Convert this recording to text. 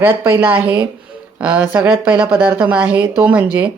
सगळ्यात पहिला पदार्थ आहे तो म्हणजे.